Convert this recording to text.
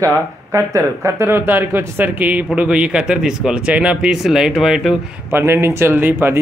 ఇంకా కత్తెర దానికి వచ్చేసరికి ఇప్పుడు ఈ కత్తెర తీసుకోవాలి. China piece light white 12 ఇంచులది 10.